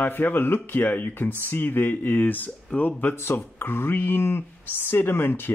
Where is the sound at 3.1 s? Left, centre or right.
Left.